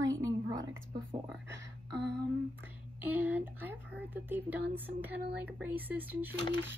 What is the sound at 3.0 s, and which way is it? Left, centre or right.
A woman's voice, centre.